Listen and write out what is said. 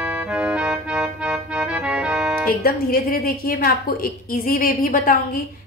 एकदम धीरे धीरे देखिए, मैं आपको एक इजी वे भी बताऊंगी।